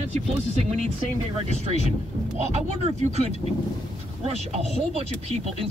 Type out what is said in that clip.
Nancy Pelosi saying we need same-day registration. Well, I wonder if you could rush a whole bunch of people into